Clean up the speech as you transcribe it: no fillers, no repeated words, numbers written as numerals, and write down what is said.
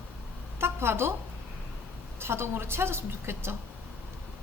딱 봐도 자동으로 채워졌으면 좋겠죠.